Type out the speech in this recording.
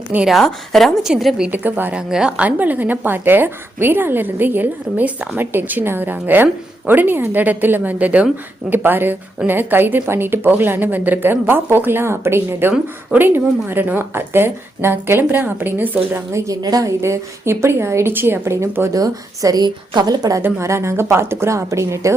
நேரா ராமச்சந்திர வீட்டுக்கு வராங்க. அன்பழகனை பார்த்து வீரால இருந்து எல்லாருமே செம டென்ஷன் ஆகுறாங்க. உடனே அந்த இடத்துல வந்ததும், இங்க பாரு, உன்னை கைது பண்ணிட்டு போகலான்னு வந்திருக்கேன், வா போகலாம் அப்படின்னதும் உடனே மாறணும், அத்தை நான் கிளம்புறேன் அப்படின்னு சொல்றாங்க. என்னடா இது இப்படி ஆயிடுச்சு அப்படின்னு போதும், சரி கவலைப்படாத மாறா, நாங்க பாத்துக்கிறோம் அப்படின்னுட்டு.